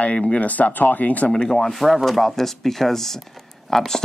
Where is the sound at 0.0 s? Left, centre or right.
Left.